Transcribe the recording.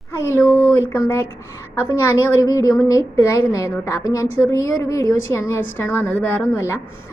Hello, welcome back. അപ്പോൾ ഞാൻ ഒരു വീഡിയോ മുന്നേ ഇട്ടുകയായിരുന്നായിരുന്നു കേട്ടോ. അപ്പോൾ ഞാൻ ചെറിയൊരു വീഡിയോ ചെയ്യാമെന്ന് വിചാരിച്ചിട്ടാണ് വന്നത്, വേറൊന്നുമല്ല.